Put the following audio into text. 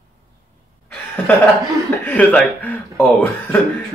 It's like, oh.